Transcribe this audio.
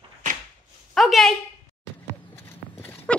Okay.